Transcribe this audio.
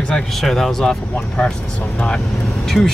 Exactly sure that was off of one person, so I'm not too